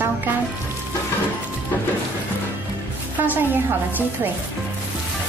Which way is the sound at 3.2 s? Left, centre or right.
Right.